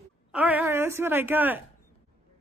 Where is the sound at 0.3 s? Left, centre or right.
Centre.